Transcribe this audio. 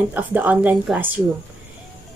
Of the online classroom.